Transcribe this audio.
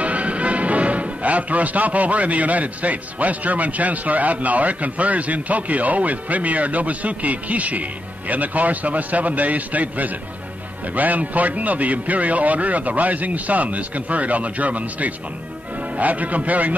After a stopover in the United States, West German Chancellor Adenauer confers in Tokyo with Premier Nobusuke Kishi in the course of a 7-day state visit. The Grand Cordon of the Imperial Order of the Rising Sun is conferred on the German statesman. After comparing